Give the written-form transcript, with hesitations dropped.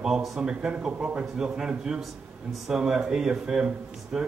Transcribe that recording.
About some mechanical properties of nanotubes and some AFM studies.